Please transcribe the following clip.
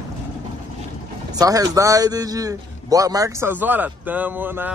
Salve, Resdaided. Bora, marca essas horas. Tamo na